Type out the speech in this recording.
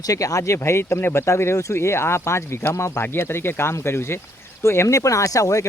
છે કે આ જે ભાઈ તમને બતાવી રહ્યો છું એ આ 5 વીઘામાં ભાગ્યા તરીકે કામ કર્યું છે, તો એમને પણ આશા હોય કે.